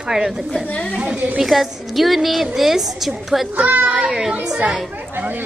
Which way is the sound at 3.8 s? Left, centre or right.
Centre.